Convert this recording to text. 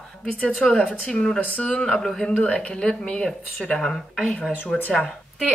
Vi steg toget her for 10 minutter siden og blev hentet af Khaled. Mega sødt af ham. Ej, hvor er jeg sur til. Det